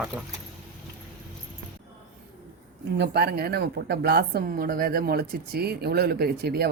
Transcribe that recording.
பார்க்கலாம். இங்கே பாருங்கள், நம்ம போட்ட பிளாசமோட விதை முளைச்சிச்சு. எவ்வளோ எவ்வளோ பெரிய செடியாக.